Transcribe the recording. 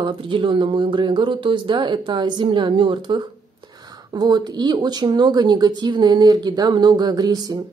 Определенному эгрегору, то есть, да, это земля мертвых. Вот, и очень много негативной энергии, да, много агрессии.